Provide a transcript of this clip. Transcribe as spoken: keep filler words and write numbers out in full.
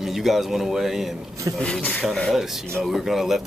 I mean, you guys went away, and you know, it was just kind of us. You know, we were gonna left.